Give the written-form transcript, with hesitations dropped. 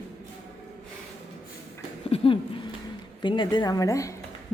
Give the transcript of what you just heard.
പിന്നെ ഇത് നമ്മുടെ